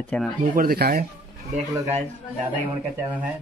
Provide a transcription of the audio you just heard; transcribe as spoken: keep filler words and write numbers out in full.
Channel मुंह पर दिखाए। देख लो गाइस, दादा गेमर का चैनल है।